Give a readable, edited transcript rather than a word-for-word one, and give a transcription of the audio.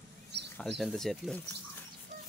అలసంద చెట్లు.